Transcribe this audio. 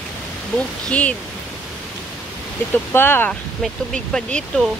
Bukid. Ito pa, may tubig pa dito.